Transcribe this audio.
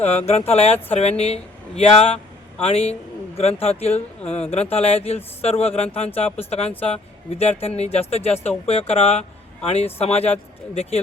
ग्रंथालयात सर्वांनी या आणि ग्रंथालयातील सर्व ग्रंथांचा, पुस्तकांचा विद्यार्थ्यांनी जास्तीत जास्त उपयोग करा आणि समाजात देखील.